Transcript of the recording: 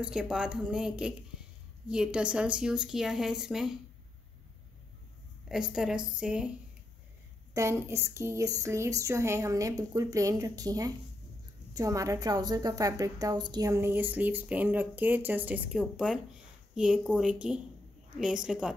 उसके बाद हमने एक एक ये टसल्स यूज़ किया है इसमें इस तरह से। Then इसकी ये स्लीव्स जो हैं हमने बिल्कुल प्लेन रखी हैं। जो हमारा ट्राउज़र का फैब्रिक था उसकी हमने ये स्लीव्स प्लेन रख के जस्ट इसके ऊपर ये कोरे की लेस लगा।